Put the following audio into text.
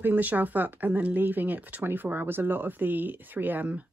Popping the shelf up and then leaving it for 24 hours. A lot of the 3M